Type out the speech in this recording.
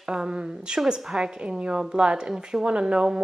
sugar spike in your blood. And if you want to know